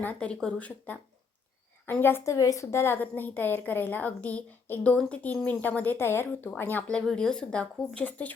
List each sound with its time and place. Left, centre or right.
0.0 s a woman's voice: centre
1.9 s a woman's voice: left
2.2 s a woman's voice: left
7.1 s a woman's voice: centre